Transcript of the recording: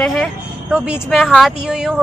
हैं तो बीच में हाथ यूं यूं।